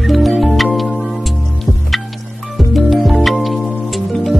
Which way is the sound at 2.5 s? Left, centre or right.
Centre.